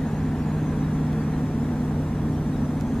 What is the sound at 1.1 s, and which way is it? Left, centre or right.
Vehicle, left.